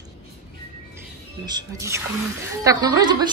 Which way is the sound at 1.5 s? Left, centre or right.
Centre.